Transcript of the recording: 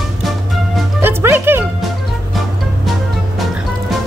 It's breaking!